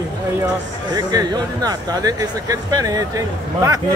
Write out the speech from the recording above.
Aí, ó. Requeijão de Natal. Esse aqui é diferente, hein? Tá